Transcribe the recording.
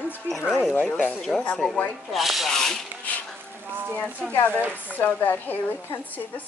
I really like that dress, So you have a Haley. white background. Stand together so that Haley can see the